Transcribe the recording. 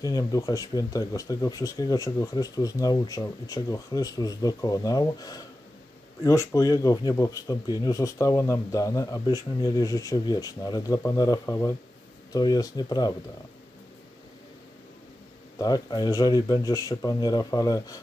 Ducha Świętego, z tego wszystkiego, czego Chrystus nauczał i czego Chrystus dokonał, już po Jego wniebowstąpieniu zostało nam dane, abyśmy mieli życie wieczne. Ale dla pana Rafała to jest nieprawda. Tak? A jeżeli będziesz się, panie Rafale,